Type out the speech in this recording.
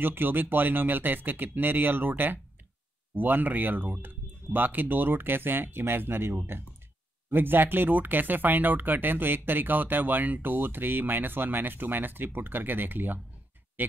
जो cubic polynomial था इसके कितने रियल रूट है? 1 real root. बाकी दो रूट कैसे हैं? इमेजिनरी रूट है। अब एग्जैक्टली रूट कैसे फाइंड आउट करते हैं? तो एक तरीका होता है 1 2 3 -1 -2 -3 पुट करके देख लिया। एक।